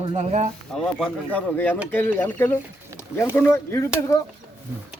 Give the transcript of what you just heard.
అలా పక్కన కాదు, వెనకెళ్ళు వెనకెళ్ళు వెనకుండు ఈడు పెట్టుకో.